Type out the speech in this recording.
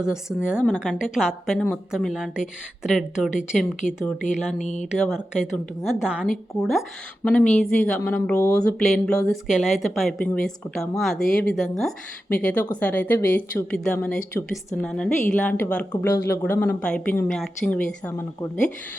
వస్తుంది కదా మనకంటే క్లాత్ పైన మొత్తం ఇలాంటి థ్రెడ్ తోటి చెమ్కీ తోటి ఇలా నీట్గా వర్క్ అయితే ఉంటుంది కదా. దానికి కూడా మనం ఈజీగా మనం రోజు ప్లెయిన్ బ్లౌజెస్కి ఎలా అయితే పైపింగ్ వేసుకుంటామో అదే విధంగా మీకైతే ఒకసారి అయితే వేసి చూపిద్దామనేసి చూపిస్తున్నానండి. ఇలాంటి వర్క్ బ్లౌజ్లో కూడా మనం పైపింగ్ మ్యాచింగ్ వేసామనుకోండి.